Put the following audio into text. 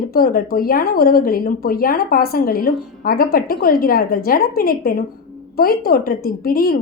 இருப்பவர்கள் பொய்யான உறவுகளிலும் பொய்யான பாசங்களிலும் அகப்பட்டு கொள்கிறார்கள். ஜட பிணைப்பெனும் பொய்த் தோற்றத்தின் பிடியில்.